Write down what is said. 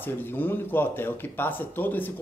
De um único hotel que passa todo esse